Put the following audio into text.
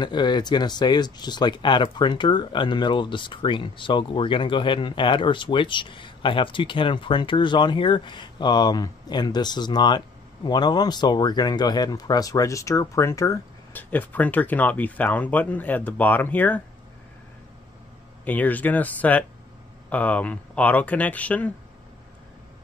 It's going to say is just like add a printer in the middle of the screen. So we're going to go ahead and add or switch. I have two Canon printers on here, and this is not one of them. So we're going to go ahead and press register printer. If printer cannot be found button at the bottom here, and you're just going to set auto connection.